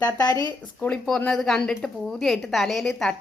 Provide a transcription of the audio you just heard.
താത്താര് സ്കൂളിൽ പോകുന്നത് കണ്ടിട്ട് പൂതിയായിട്ട് തലയിൽ.